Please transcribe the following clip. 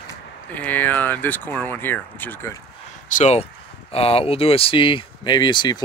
And this corner one here, which is good. So we'll do a C, maybe a C+.